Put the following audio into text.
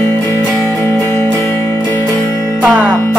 Pa.